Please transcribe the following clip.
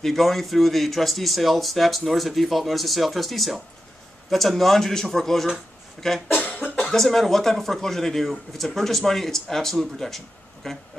Be going through the trustee sale steps, notice of default, notice of sale, trustee sale. That's a nonjudicial foreclosure, okay? It doesn't matter what type of foreclosure they do. If it's a purchase money, it's absolute protection, okay?